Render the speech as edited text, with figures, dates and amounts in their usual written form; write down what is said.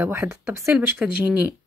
واحد الطبسيل باش كتجيني.